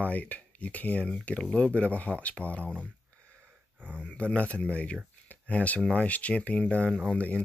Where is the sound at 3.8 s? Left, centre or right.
Right.